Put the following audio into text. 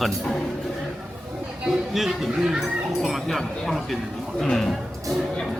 นี่คือสิ่งที่ทุกคนมาเที่ยวต้องมากินอย่างนี้หมด อืม